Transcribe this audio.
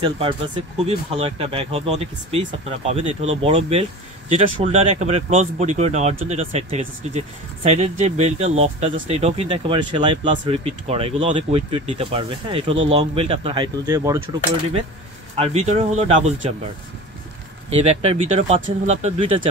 পারপাসে খুবই ভালো একটা ব্যাগ হবে, অনেক স্পেস আপনারা পাবেন। এটা হলো বড় বেল্ট, যেটা শোল্ডারে একেবারে ক্রস বডি করে নেওয়ার জন্য। এটা সাইড থেকে জাস্ট যে সাইডের যে বেল্টের লকটা জাস্ট এটাও কিন্তু একেবারে সেলাই প্লাস রিপিট করা, এগুলো অনেক ওয়েট টোয়েট নিতে পারবে। হ্যাঁ, এটা হলো লং বেল্ট, আপনার হাইট অনুযায়ী বড় ছোট করে নেবেন। আর ভিতরে হলো ডাবল চেম্বার। এই ব্যাগটার ভিতরে পাচ্ছেন হলো আপনার দুইটা।